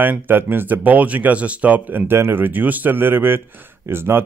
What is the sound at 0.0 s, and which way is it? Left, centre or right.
Speech, right.